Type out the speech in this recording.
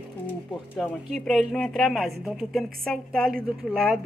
O portão aqui para ele não entrar mais. Então, tô tendo que saltar ali do outro lado.